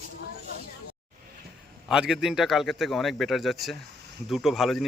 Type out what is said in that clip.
আজকের দিনটা কালকের থেকে অনেক বেটার যাচ্ছে। দুটো ভালো জিনিস।